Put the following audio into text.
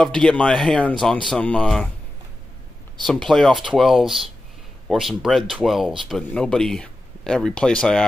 Love to get my hands on some playoff 12s or some bred 12s, but nobody, every place I